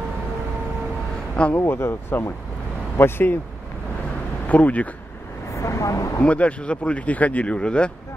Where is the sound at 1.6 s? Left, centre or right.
Left.